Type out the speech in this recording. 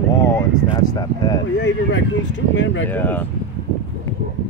Wall and snatch that pet. Oh yeah, even raccoons too, man. Raccoons. Yeah.